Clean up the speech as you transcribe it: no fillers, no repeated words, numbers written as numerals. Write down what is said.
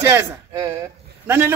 Cheza. Na.